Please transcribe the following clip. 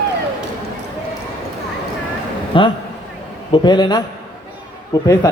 ฮะ บุพเพเลยนะ บุพเพสัน